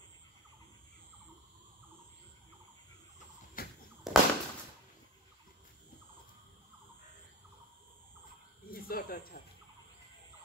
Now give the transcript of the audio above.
ई shot अच्छा।